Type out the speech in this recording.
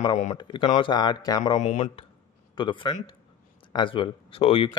Movement. You can also add camera movement to the front as well. So you